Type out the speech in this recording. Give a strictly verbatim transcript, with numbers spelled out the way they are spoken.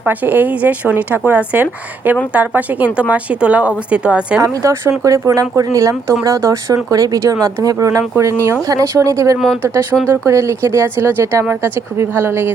পাশে এই যে শনি ঠাকুর আছেন এবং তার পাশে কিন্তু মা শীতলাও অবস্থিত আছেন। আমি দর্শন করে প্রণাম করে নিলাম, তোমরাও দর্শন করে ভিডিওর মাধ্যমে প্রণাম করে নিও। এখানে শনিদেবের মন্ত্রটা সুন্দর করে লিখে দেওয়া ছিল, যেটা আমার কাছে খুবই ভালো লেগেছে।